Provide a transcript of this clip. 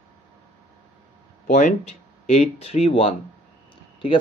0.831, ঠিক আছে।